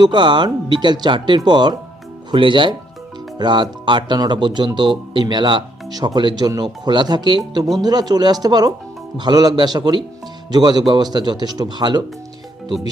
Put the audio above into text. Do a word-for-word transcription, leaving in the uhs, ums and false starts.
দোকান বিকেল চারটের পর খুলে যায়, রাত আটটা নটা পর্যন্ত এই মেলা সকলের জন্য খোলা থাকে। তো বন্ধুরা চলে আসতে পারো, ভালো লাগবে আশা করি। যোগাযোগ ব্যবস্থা যথেষ্ট ভালো। তো।